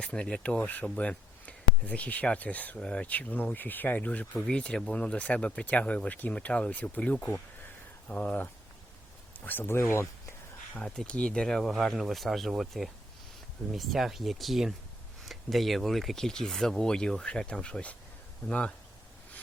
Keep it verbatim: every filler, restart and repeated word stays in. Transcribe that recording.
Для того, щоб захищати, е, чи- воно очищає дуже повітря, бо воно до себе притягує важкі метали, всю пилюку. Е, Особливо а, такі дерева гарно висаджувати в місцях, які, де є велика кількість заводів, ще там щось. Вона.